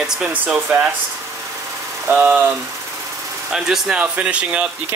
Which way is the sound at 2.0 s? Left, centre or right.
Right.